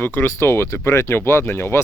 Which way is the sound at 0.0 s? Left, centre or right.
Left.